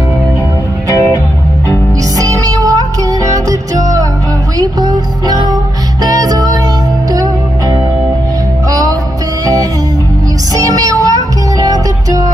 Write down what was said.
You see me walking out the door, but we both know there's a window open. You see me walking out the door.